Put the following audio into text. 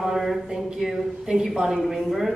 Honor. Thank you. Thank you, Bonnie Greenberg.